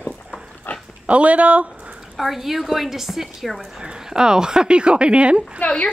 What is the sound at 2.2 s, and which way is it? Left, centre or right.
A woman's voice, centre.